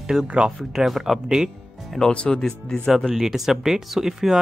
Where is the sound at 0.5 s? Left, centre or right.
Centre.